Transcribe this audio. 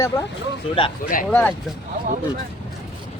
આપણા? Soda. Soda રાખજો.